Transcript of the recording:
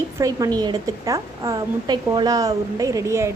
Fry பண்ணி எடுத்துக்கிட்டால் முட்டை கோலா உருண்டை ரெடி ஆகிடும்.